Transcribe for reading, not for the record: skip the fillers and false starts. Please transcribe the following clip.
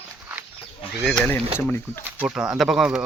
அதுவே வேலையை மிச்சம் பண்ணி போட்டோம். அந்த பக்கம்.